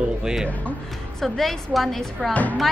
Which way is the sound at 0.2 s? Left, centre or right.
Centre.